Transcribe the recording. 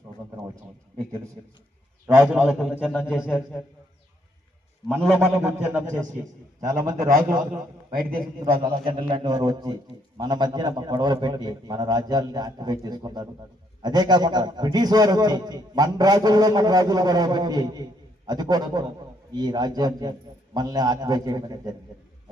స్వతంత్రం వచ్చింది, మీకు తెలుసు. రాజులకు విచ్ఛిన్నం చేశారు, మనలో మనం విచ్ఛిన్నం చేసి చాలా మంది రాజులు బయట దేశం రాజులు అలెగ్జాండర్ లాంటి వారు వచ్చి మన మధ్యన గొడవలు పెట్టి మన రాజ్యాలని ఆక్యుపై చేసుకున్నారు. అదే కాకుండా బ్రిటిష్ వారు వచ్చి మన రాజుల్లో మన రాజులు గొడవ పెట్టి అది కూడా ఈ రాజ్యాన్ని మనల్ని ఆక్యుపై చేయడం అనేది జరిగింది.